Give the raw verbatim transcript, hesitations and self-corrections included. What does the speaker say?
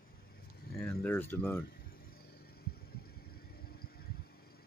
And there's the moon.